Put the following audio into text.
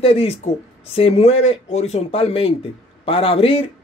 Este disco se mueve horizontalmente para abrir.